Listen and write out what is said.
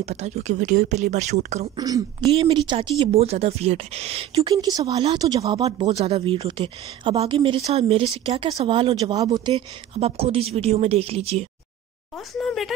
पता क्योंकि वीडियो ही पहली बार शूट करूँ। ये मेरी चाची, ये बहुत ज़्यादा वियर्ड है क्योंकि इनके सवालात और जवाबात बहुत ज़्यादा वियर्ड होते हैं। अब आगे मेरे साथ मेरे से क्या क्या सवाल और जवाब होते हैं, अब आप खुद इस वीडियो में देख लीजिए। और सुनाओ बेटा।